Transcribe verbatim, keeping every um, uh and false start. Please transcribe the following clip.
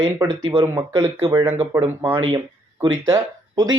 பயன்படுத்தி வரும் மக்களுக்கு வழங்கப்படும் மானியம் குறித்த புதிய.